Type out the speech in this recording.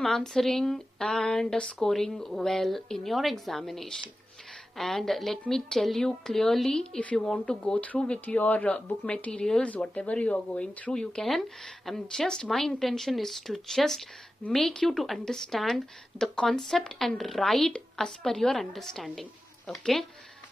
Answering and scoring well in your examination. And let me tell you clearly, if you want to go through with your book materials, whatever you are going through, you can. My intention is to just make you to understand the concept and write as per your understanding. Okay.